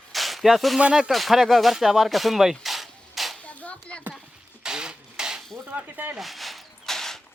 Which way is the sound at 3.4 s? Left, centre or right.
Left.